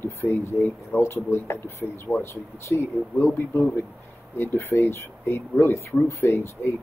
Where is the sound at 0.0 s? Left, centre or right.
Left.